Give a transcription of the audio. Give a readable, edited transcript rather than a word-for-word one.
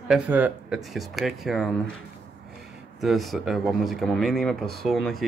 Even het gesprek gaan. Dus wat moest ik allemaal meenemen? Persoonlijke.